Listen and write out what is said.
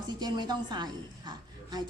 ซิเจนไม่ต้องใส่ค่ะหาย